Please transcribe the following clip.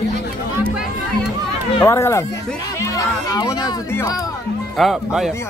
¿Lo va a regalar? Sí, a uno de sus tíos. Ah, vaya.